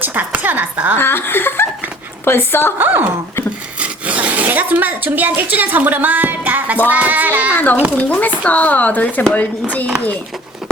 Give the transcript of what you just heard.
다 채워놨어. 아, 벌써? 어. 그래서 내가 준비한 1주년 선물은 뭘까? 뭐지? 맞춰봐라. 나 너무 궁금했어. 도대체 뭔지.